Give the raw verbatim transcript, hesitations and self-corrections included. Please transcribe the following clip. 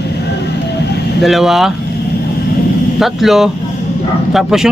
Dalawa. Tatlo. Tapos yung